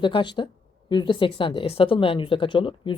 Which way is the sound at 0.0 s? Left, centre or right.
Centre.